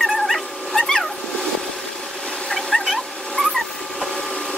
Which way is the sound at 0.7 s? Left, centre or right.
Centre.